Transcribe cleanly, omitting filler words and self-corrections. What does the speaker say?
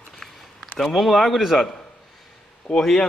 Então vamos lá, gurizada. Correr a